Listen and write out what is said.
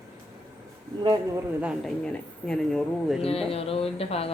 ഇവിടെ ഞൊറിവ് ഇതാണ്ട് ഇങ്ങനെ ഇങ്ങനെ ഞൊറിവ് വരുമ്പോൾ ഞൊറിവിന്റെ ഭാഗം.